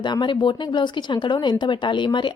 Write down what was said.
మరి boat neck బ్లౌజ్కి చంకడౌన్ ఎంత పెట్టాలి, మరి?